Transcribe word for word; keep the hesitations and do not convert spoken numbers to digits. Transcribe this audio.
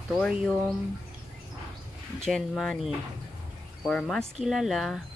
Anthurium Jenmanii or mas kilala.